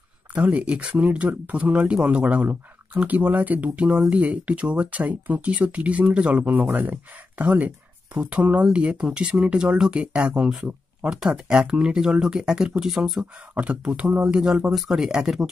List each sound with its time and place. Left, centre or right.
0.3 s speech: centre
13.6 s speech: centre